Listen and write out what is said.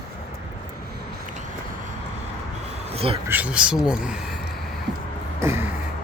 Так, пішли в салон.